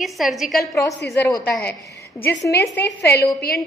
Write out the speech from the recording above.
ये surgical procedure होता है जिसमें से फेलोपियन।